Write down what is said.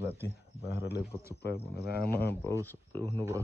राति बाख्राले बच्चा पायो भनेर आमा बाउ सबै उठ्नुभयो।